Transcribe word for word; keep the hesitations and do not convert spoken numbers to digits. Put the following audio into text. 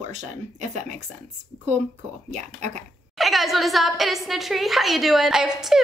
Portion, if that makes sense. Cool, cool, yeah, okay. Hey guys, what is up? It is Snitchery. How you doing? I have two